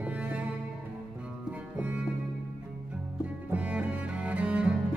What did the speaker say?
(no speech)